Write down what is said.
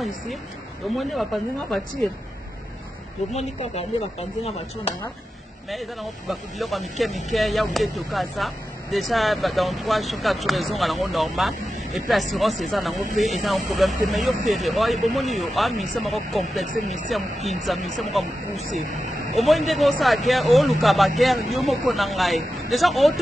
Ici omoni nde bapanzi nga voiture, omoni kaka nde bapanzi nga voiture na nga, mais eza nango biloko ya mike mike ya wile toka aza déjà dans 3 jours, 4 jours ezonga nango normal. Et puis assurance eza nango mpe eza nango problème te. Mais yo Ferre, omoni yo oa musicien moko complexe, musicien ya mokinza, musicien moko ya mokuse. Omoni ndenge osala guerre, oluka baguerre yo moko na ngai déjà.